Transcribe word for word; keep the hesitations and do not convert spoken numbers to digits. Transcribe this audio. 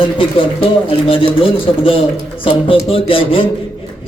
विनंती करतो आणि माझे दोन शब्द संपवतो. जय हिंद.